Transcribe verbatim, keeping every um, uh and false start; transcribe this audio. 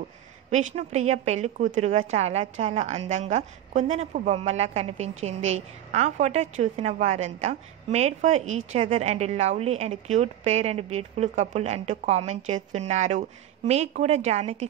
విష్ణుప్రియ పెళ్లి కూతురుగా చాలా చాలా అందంగా కుందనపు బొమ్మలా కనిపించింది. ఆ ఫోటో చూసిన వారంతా made for each other and lovely and cute pair and beautiful couple అంటూ కామెంట్ చేస్తున్నారు. మీకు కూడా జానకి.